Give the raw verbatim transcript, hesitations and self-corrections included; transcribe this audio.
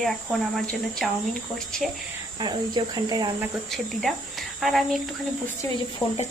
এখন আমার জন্য চাউমিন করছে, আর ওই যে ওখানটায় রান্না করছে দিদা। আর আমি একটুখানি বসছি, ওই যে ফোনটা।